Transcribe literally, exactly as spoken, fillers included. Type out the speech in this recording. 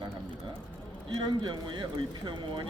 해당합니다. 이런 경우에 의평원이.